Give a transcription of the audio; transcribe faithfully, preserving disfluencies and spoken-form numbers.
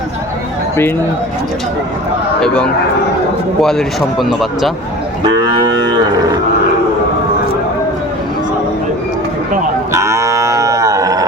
Print এবং quality সম্পন্ন বাচ্চা।